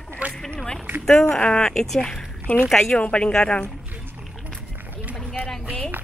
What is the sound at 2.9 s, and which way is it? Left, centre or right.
Speech, left.